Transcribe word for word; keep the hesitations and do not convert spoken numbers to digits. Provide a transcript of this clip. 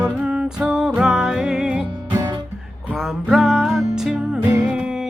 นเท่าไร ความรักที่มี